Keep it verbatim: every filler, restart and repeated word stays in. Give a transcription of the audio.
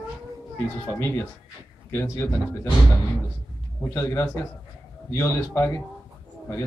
Y sus familias, que han sido tan especiales y tan lindos. Muchas gracias. Dios les pague. María.